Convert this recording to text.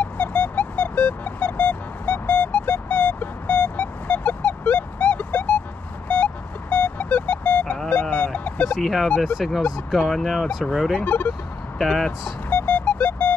You see how the signal's gone now? It's eroding? That's